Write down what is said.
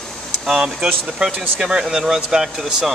It goes to the protein skimmer and then runs back to the sump.